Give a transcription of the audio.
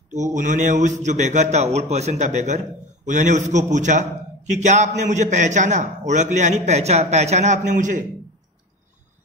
तो उन्होंने उस जो बेगर था, ओल्ड पर्सन था बेगर, उन्होंने उसको पूछा कि क्या आपने मुझे पहचाना? ओळखले यानी पहचाना आपने मुझे?